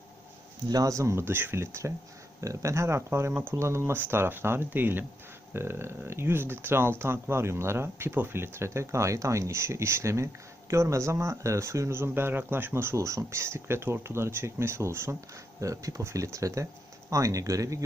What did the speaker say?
Lazım mı dış filtre? Ben her akvaryuma kullanılması taraftarı değilim. 100 litre altı akvaryumlara pipo filtre de gayet aynı işlemi görmez ama suyunuzun berraklaşması olsun, pislik ve tortuları çekmesi olsun, pipo filtre de aynı görevi.